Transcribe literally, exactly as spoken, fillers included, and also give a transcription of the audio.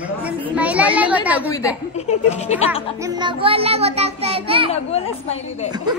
ನಿಮ್ ಸ್ಮೈಲಲ್ಲೇ ಗೊತ್ತಾಗುತ್ತೆ, ನಿಮ್ ನಗುವಲ್ಲೇ ಗೊತ್ತಾಗ್ತಾ ಇದೆ. ನಗುವಲ್ಲೇ ಸ್ಮೈಲ್ ಇದೆ.